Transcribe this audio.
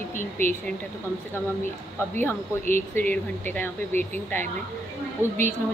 3 patient है, तो कम से कम अभी हमको 1 से 1.5 घंटे का यहाँ पे वेटिंग टाइम है। उस बीच में।